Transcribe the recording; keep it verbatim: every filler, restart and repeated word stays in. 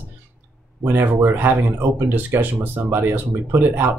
Whenever we're having an open discussion with somebody else, when we put it out